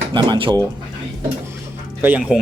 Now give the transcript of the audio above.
น้ำมันโชว์ ก็ยังคง